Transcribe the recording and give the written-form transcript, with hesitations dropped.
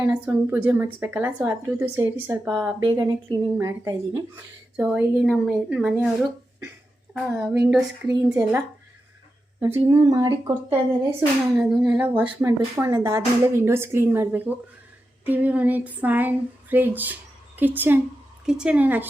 ಸ್ವಾಮಿ ಪೂಜೆ ಮಾಡಿಸ್ಬೇಕಲ್ಲ, ಸೊ ಅದ್ರದ್ದು ಸೇರಿ ಸ್ವಲ್ಪ ಬೇಗನೆ ಕ್ಲೀನಿಂಗ್ ಮಾಡ್ತಾಯಿದ್ದೀನಿ. ಸೊ ಇಲ್ಲಿ ನಮ್ಮ ಮನೆಯವರು ವಿಂಡೋ ಸ್ಕ್ರೀನ್ಸ್ ಎಲ್ಲ ರಿಮೂವ್ ಮಾಡಿ ಕೊಡ್ತಾ ಇದ್ದಾರೆ. ಸೊ ನಾನು ಅದನ್ನೆಲ್ಲ ವಾಶ್ ಮಾಡಬೇಕು. ಅದಾದಮೇಲೆ ವಿಂಡೋಸ್ ಕ್ಲೀನ್ ಮಾಡಬೇಕು. TV unit, fan, fridge, kitchen ಏನು ಅಷ್ಟು.